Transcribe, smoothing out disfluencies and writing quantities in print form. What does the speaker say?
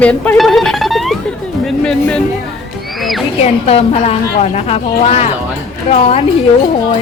เหม็นไปไปไป เหม็นเหม็นเหม็น พี่เกณฑ์เติมพลังก่อนนะคะ เพราะว่า ร้อน ร้อนหิวโหย